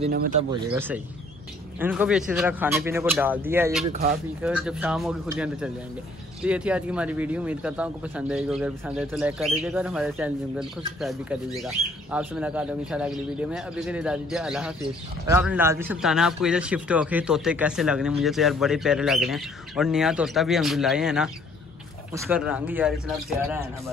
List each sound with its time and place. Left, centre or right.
0.0 s speech: right
0.5 s speech: centre
3.8 s speech: right
4.4 s a man's voice: centre